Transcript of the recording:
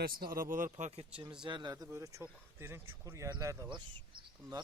İçerisinde arabalar park edeceğimiz yerlerde böyle çok derin çukur yerler de var. Bunlar.